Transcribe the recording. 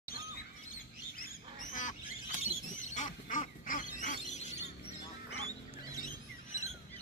(no speech)